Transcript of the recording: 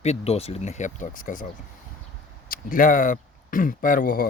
Піддослідних, я б так сказав. Для первого.